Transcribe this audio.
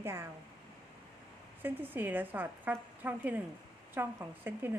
ยาว เส้นที่ 4 เราสอดเข้าช่องที่ 1 ช่องของเส้นที่